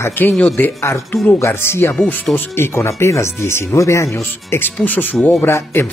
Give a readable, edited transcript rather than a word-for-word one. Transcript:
Oaxaqueño de Arturo García Bustos y con apenas 19 años expuso su obra en